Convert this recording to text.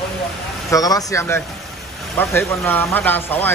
Cho các bác xem đây. Bác thấy con Mazda 6.